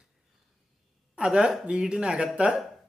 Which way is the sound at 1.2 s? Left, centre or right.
Right.